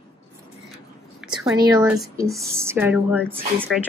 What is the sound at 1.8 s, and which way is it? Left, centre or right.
Speech, centre.